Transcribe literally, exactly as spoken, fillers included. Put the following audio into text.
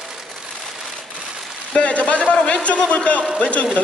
네, 자, 마지막으로 왼쪽을 볼까요? 왼쪽입니다.